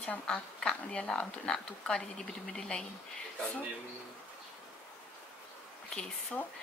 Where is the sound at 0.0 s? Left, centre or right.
Centre.